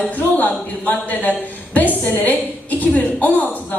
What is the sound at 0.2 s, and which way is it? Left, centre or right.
A woman's voice, left.